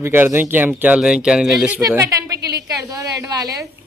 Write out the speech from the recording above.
भी कर दें कि हम क्या लें क्या नहीं लें, लिस्ट बताएं। बटन पे क्लिक कर दो रेड वाले।